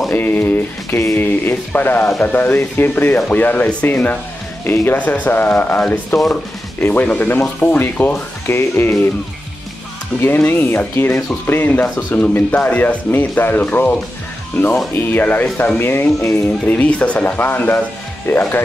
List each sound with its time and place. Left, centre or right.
0.1 s speech: left
10.2 s speech: left
15.1 s speech: left
16.3 s speech: left
16.6 s speech: left